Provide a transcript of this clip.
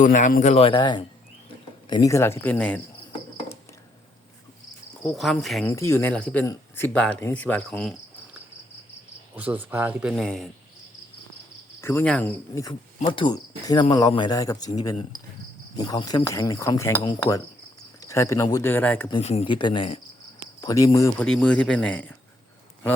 น้ำมันก็ลอยได้ แต่นี่คือหลักที่เป็นใน ความแข็งที่อยู่ในหลักที่เป็น10 บาทถึง10 บาทของ โอสถสภาที่เป็นใน คือบางอย่างนี่คือวัตถุที่นำมาล้อมใหม่ได้กับสิ่งที่เป็น มีความเข้มแข็งในความแข็งของขวด ใช้เป็นอาวุธด้วยก็ได้กับเป็นสิ่งที่เป็นใน พอดีมือพอดีมือที่เป็นใน